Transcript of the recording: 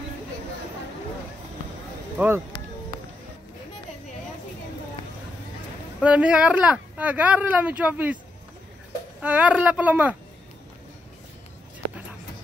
Oh. Órale, mija, agárrala. Agárrala, mi chofis. Agárrala, paloma.